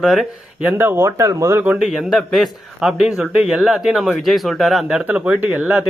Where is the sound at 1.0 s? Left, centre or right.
Right.